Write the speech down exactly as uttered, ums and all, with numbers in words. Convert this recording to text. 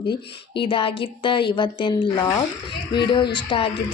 ಇದಾಗಿತ್ತ ಇವತ್ತಿನ vlog. Video ಇಷ್ಟ ಆಗಿದ್ರೆ.